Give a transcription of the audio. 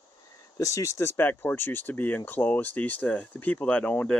This back porch used to be enclosed. The people that owned it